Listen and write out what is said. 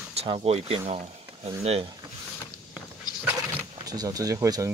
擦过一遍哦，很累，至少这些灰尘。